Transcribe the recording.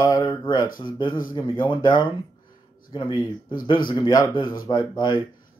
Of regrets. His business is going to be going down. His business is going to be out of business by.